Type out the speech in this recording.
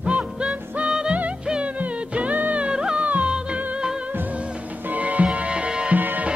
Tapdım sənin kimi ceyranı.